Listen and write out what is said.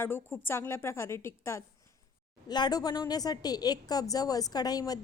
लाडू खूप चांगल्या प्रकारे टिकतात. लाडू बनवण्यासाठी 1 कप जवस कढईमध्ये.